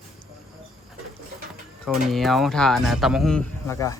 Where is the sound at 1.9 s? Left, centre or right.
Centre.